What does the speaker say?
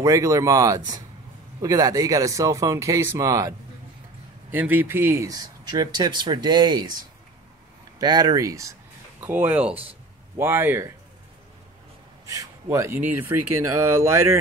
Regular mods. Look at that. They got a cell phone case mod. MVPs, drip tips for days, batteries, coils, wire. What, you need a freaking lighter?